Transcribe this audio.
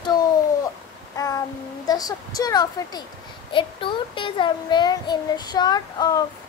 So the structure of a teeth. A tooth is arranged in a sort of